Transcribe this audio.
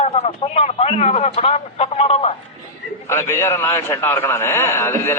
ಸುಮ್ಮನೆ ಬಾಳಿ ಬಿಡ, ಕಟ್ ಮಾಡಲ್ಲ. ಅಲ್ಲ, ಬೇಜಾರ ನಾವೇನ್ ಸೆಂಟ ಕಣಾನೆ ಅದ್ರದ್ದೇನ.